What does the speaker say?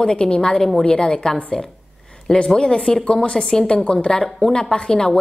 De que mi madre muriera de cáncer. Les voy a decir cómo se siente encontrar una página web.